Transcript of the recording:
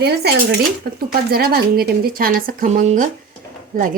तेलच आहे ऑलरेडी, पण तुपात जरा भाजून घेते, म्हणजे छान असं खमंग लागेल.